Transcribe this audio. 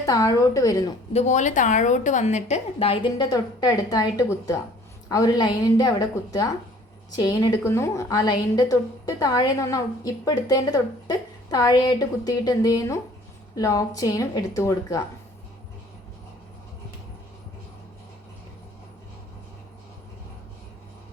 താഴോട്ട് വരുന്നു. ഇതുപോലെ താഴോട്ട് വന്നിട്ട് ഇതിന്റെ തൊട്ടടുത്തായിട്ട് കുത്തുക. ആ ഒരു ലൈനിന്റെ അവിടെ കുത്തുക. ചെയിൻ എടുക്കുന്നു. ആ ലൈനിന്റെ തൊട്ട് താഴെ എന്ന് പറഞ്ഞാൽ ഇപ്പം എടുത്തതിന്റെ തൊട്ട് താഴെയായിട്ട് കുത്തിയിട്ട് എന്ത് ചെയ്യുന്നു, ലോക്ക് ചെയിനും എടുത്തു കൊടുക്കുക.